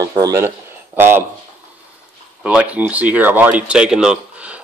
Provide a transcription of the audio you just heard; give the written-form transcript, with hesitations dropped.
For a minute. But like you can see here, I've already taken the